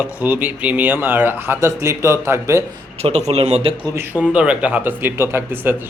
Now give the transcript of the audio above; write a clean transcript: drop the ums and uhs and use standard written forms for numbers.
খুবই প্রিমিয়াম। আর হাতার স্লিপটাও থাকবে ছোট ফুলের মধ্যে, খুবই সুন্দর একটা হাতার স্লিপটাও থাকতেছে।